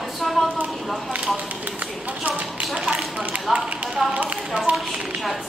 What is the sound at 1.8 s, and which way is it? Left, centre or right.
Speech, right.